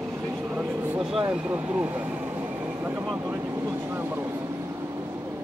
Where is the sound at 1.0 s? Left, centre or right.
Centre.